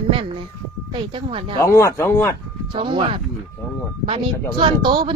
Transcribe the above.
แม่นเนี่ย ได้จักงวดแล้ว สองงวด สองงวด สองงวด สองงวด บัดนี้ส่วนโตเพิ่น